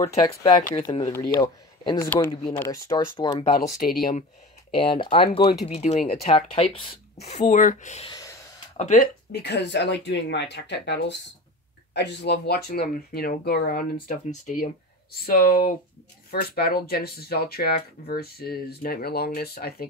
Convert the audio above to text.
Vortex back here with another video, and this is going to be another Starstorm Battle Stadium, and I'm going to be doing attack types for a bit, because I like doing my attack type battles. I just love watching them, you know, go around and stuff in Stadium. So, first battle, Genesis Valtrack versus Nightmare Longinus. I think